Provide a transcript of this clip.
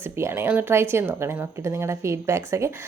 റെസിപ്പിയാണ്. ഒന്ന് ട്രൈ ചെയ്ത് നോക്കണേ. നോക്കിയിട്ട് നിങ്ങളുടെ ഫീഡ്ബാക്സൊക്കെ.